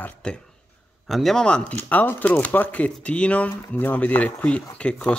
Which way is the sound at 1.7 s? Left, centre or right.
Left.